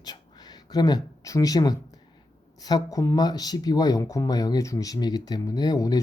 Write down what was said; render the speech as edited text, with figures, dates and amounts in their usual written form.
그러면 중심은 4,12와 0,0의 중심이기 때문에 원의